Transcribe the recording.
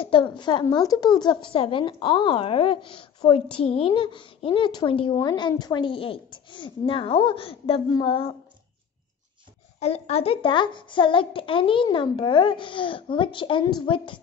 The multiples of 7 are 14, 21 and 28. Now, Aditha, select any number which ends with